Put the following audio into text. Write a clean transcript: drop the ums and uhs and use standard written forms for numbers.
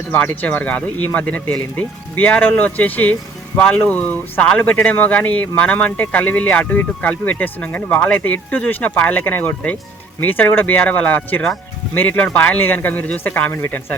వాటిచ్చేవారు కాదు. ఈ మధ్యనే తేలింది. బీఆర్ఓలో వచ్చేసి వాళ్ళు సాలు పెట్టడమేమో కానీ మనమంటే కలివిల్లి అటు ఇటు కలిపి పెట్టేస్తున్నాం, కానీ వాళ్ళైతే ఎటు చూసినా పాయలకనే కొడతాయి. మీ సైడ్ కూడా బీఆర్ వాళ్ళు వచ్చిర్రా? మీరు ఇట్లాంటి పాయల్ని కనుక మీరు చూస్తే కామెంట్ పెట్టండి సార్.